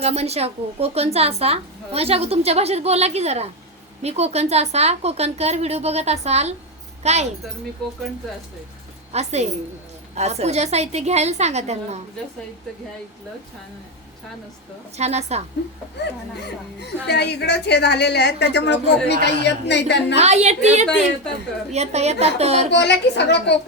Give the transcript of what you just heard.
बघा मनीषाकू कोकणचा असा. मनीषाकू, तुमच्या भाषेत बोला की जरा. मी कोकणचा असा, कोकणकर व्हिडिओ बघत असाल काय? तर मी कोकणचं असे. असे. असं. पूजा साहित्य घ्यायला सांगा त्यांना. पूजा साहित्य घ्या, इथलं छान छान असतं. छान असा. त्या इकडंच हे झालेले आहेत, त्याच्यामुळे कोकणी काही येत नाही त्यांना. हा, येते येते. येता तर. येता येता तर. बोला की सगळं.